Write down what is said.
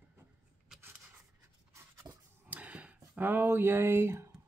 Oh jee.